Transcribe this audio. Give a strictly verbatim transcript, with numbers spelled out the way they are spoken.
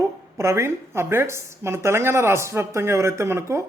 Praveen updates. మన తెలంగాణ రాష్ట్ర వ్యాప్తంగా ఎవరైతే మనకు